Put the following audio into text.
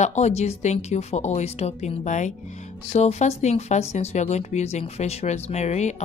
The OGs, thank you for always stopping by. So first thing first, since we are going to be using fresh rosemary,